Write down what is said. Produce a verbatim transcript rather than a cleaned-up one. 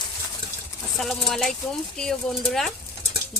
আসসালামু আলাইকুম প্রিয় বন্ধুরা।